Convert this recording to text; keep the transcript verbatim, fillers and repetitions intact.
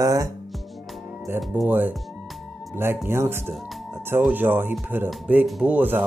That boy, Blac Youngsta, I told y'all he put a big bullseye.